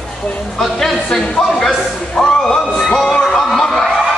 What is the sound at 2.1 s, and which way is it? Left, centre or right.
Music, centre.